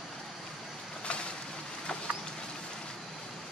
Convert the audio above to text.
(no speech)